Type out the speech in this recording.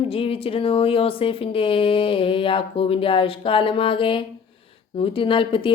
ജീവിച്ചിരുന്നു. യോസേഫിന്റെ യാക്കോബിന്റെ ആയുഷ്കാലമാകെ 147